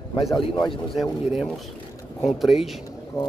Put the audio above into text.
Mas ali nós nos reuniremos com o trade, com